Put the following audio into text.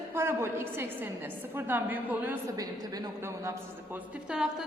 Parabol x ekseninde sıfırdan büyük oluyorsa benim tepe noktamın apsisi pozitif tarafta.